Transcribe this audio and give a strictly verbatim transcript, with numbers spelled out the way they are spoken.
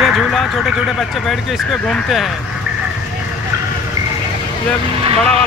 ये झूला छोटे छोटे बच्चे बैठ के इस पे घूमते हैं। ये बड़ा वाला।